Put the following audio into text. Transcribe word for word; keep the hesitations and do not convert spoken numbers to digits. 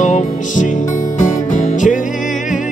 拢是。